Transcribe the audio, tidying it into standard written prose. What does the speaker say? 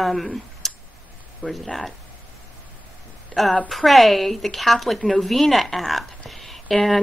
Where's it at? Pray, the Catholic Novena app. And